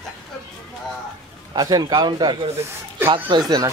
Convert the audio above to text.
আসেন কাউন্টার, স্বাদ পাইছেন।